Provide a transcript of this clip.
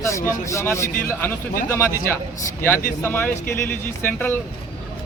जमातीतील अनुसूचित जमातीच्या यादीत समावेश केलेली जी सेंट्रल.